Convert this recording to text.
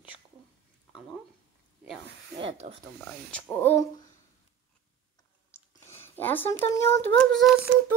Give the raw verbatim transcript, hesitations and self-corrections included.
Ano, jo, je to v tom balíčku. Já jsem tam měl dva vzácný.